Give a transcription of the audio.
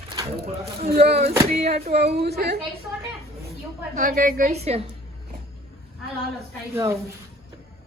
જો શ્રી આટું આવું છે. આ કઈ ગઈ છે. હાલો હાલો. જાઓ.